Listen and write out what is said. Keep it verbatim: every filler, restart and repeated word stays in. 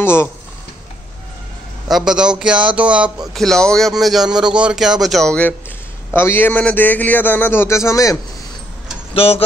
को। अब बताओ क्या तो आप खिलाओगे अपने जानवरों को और क्या बचाओगे। अब ये मैंने देख लिया था ना धोते समय, तो।